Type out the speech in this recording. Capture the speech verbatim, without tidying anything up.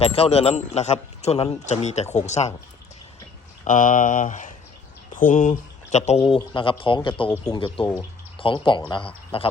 แปดเก้าเดือนนั้นนะครับ ช่วงนั้นจะมีแต่โครงสร้าง อ่า พุงจะโตนะครับ ท้องจะโตพุงจะโตท้องป่องนะนะครับ